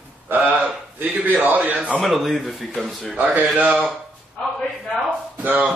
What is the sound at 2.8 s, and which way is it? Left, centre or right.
Speech, centre.